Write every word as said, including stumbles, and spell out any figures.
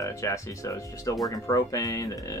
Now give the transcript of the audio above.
chassis, so it's just still working propane.